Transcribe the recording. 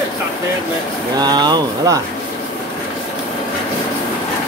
Tá perto, né? Não, olha lá.